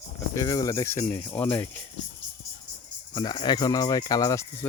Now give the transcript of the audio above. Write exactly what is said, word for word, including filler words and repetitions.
পেঁপেগুলো দেখছেন নি অনেক, মানে এখনো ভাই কালার আসতেছে।